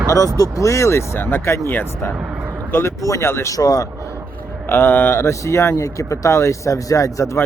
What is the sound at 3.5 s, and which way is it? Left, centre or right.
Speech, left.